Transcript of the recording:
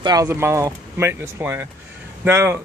1,000 mile maintenance plan. Now,